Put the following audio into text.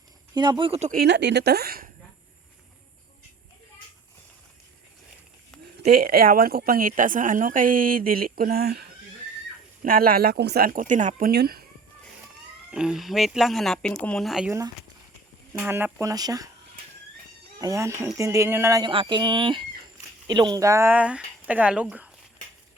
Hinaboy ko to kaina, di na ta. Ti, ayawan ko pangita sa ano kay dili ko na naalala kung saan ko tinapon yun. Wait lang, hanapin ko muna. Ayun na. Nahanap ko na siya. Ayan, intindihin nyo na lang yung aking Ilongga Tagalog.